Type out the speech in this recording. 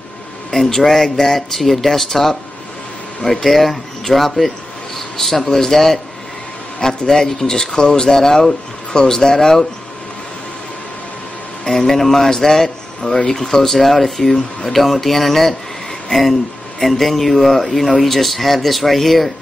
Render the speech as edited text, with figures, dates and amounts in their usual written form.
and drag that to your desktop right there. Drop it. Simple as that. After that, you can just close that out, close that out, and minimize that, or you can close it out if you are done with the internet. And then you just have this right here.